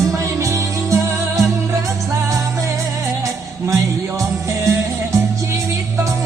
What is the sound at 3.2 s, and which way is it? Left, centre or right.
Music, right.